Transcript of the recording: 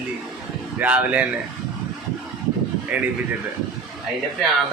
രാവിലെ തന്നെ എണീപ്പിച്ചിട്ട് അതിന്റെ പ്രാന്ത.